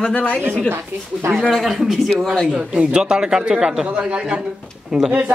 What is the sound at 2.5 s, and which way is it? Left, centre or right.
A man's voice, right.